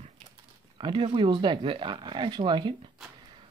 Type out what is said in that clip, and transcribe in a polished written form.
I do have Weevil's deck. I actually like it.